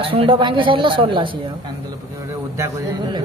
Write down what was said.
ଶୁଣ୍ଢ ଭାଙ୍ଗି ସାରିଲେ ସରିଲା ସିଏ ଆଉ। ଓଦା କରି।